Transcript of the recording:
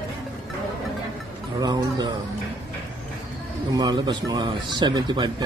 Around lumalabas mga 75.